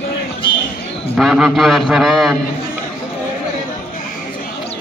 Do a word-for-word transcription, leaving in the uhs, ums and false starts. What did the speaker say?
दो की ओर से रेड।